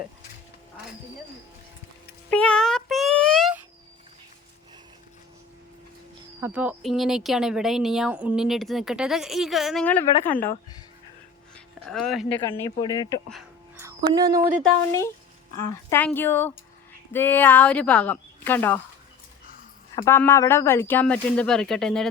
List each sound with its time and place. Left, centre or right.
2.3 s a sound: centre
6.4 s speech: centre
11.5 s music: centre
12.5 s speech: centre
13.3 s music: centre
15.9 s speech: centre
20.0 s speech: centre